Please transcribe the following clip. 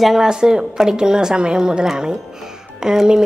അഞ്ചാം ക്ലാസ് പഠിക്കുന്ന സമയം മുതലാണ്.